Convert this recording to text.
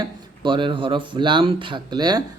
পরের হরফ লাম থাকলে।